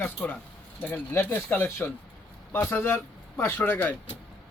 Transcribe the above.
কাজ করা। দেখেন লেটেস্ট কালেকশন, 5500 টাকায়।